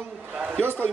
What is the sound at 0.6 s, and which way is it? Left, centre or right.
Speech, right.